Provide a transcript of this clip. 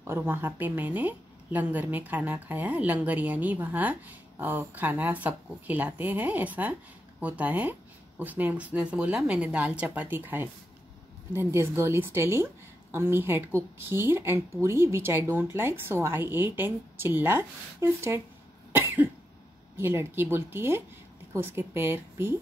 और वहाँ पे मैंने लंगर में खाना खाया। लंगर यानी वहाँ खाना सबको खिलाते हैं, ऐसा होता है। उसने से बोला मैंने दाल चपाती खाए। Then this girl is telling Ammi had cooked kheer and puri which I don't like, so I ate and chilla instead. ये लड़की बोलती है, देखो उसके पैर भी।